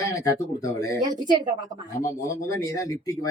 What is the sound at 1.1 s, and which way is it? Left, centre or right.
Speech, centre.